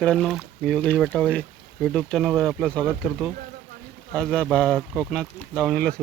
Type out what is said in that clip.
मित्रांनो, मी योगेश बटावळे यूट्यूब चॅनलवर आपलं स्वागत करतो. आज कोकणात लावणीला.